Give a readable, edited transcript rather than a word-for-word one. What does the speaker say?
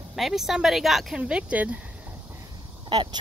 Maybe somebody got convicted at